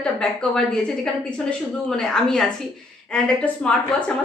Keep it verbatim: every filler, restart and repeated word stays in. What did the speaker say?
একটা back cover দিয়েছে, যেখানে পিছনে শুধু মানে আমি আছি, অ্যান্ড একটা স্মার্ট ওয়াচ আমার।